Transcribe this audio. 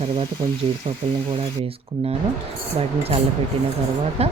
తర్వాత కొంచెం జీడిపప్పులను కూడా వేసుకున్నాను. వాటిని చల్లపెట్టిన తర్వాత.